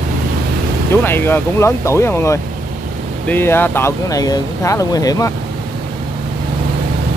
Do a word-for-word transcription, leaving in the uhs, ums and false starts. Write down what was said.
Chú này cũng lớn tuổi rồi mọi người, đi tàu cái này cũng khá là nguy hiểm á.